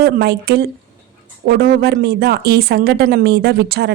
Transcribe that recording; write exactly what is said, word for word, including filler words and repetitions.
Michael ఓడ్వయర్ మీద ఈ సంఘటన మీద విచారణ.